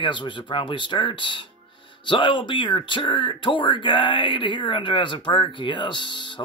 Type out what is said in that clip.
Guess we should probably start. So I will be your tour guide here on Jurassic Park. Yes.